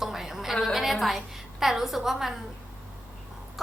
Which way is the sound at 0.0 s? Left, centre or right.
Centre.